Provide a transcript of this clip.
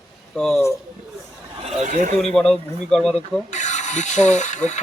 তো যেহেতু উনি বনভূমি কর্মাধ্যক্ষ, বৃক্ষ রক্ষা।